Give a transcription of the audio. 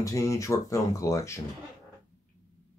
Short film collection.